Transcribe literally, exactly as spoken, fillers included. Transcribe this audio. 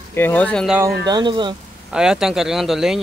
Que José andaba juntando, pero allá están cargando leña.